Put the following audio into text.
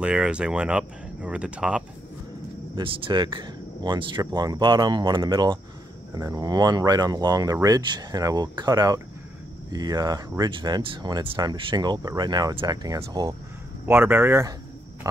Layer as I went up over the top. This took one strip along the bottom, one in the middle, and then one right on along the ridge. And I will cut out the ridge vent when it's time to shingle, but right now it's acting as a whole water barrier.